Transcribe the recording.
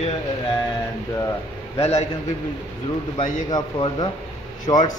And bell icon को भी ज़रूर दबाइएगा for the shorts.